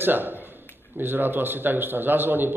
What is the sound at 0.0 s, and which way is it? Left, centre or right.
A man's voice, right.